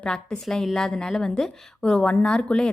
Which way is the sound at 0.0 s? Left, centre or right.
Centre.